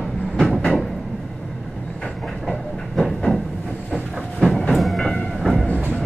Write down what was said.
(no speech)